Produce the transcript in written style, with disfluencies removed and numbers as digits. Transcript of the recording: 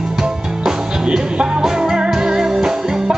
If I were you.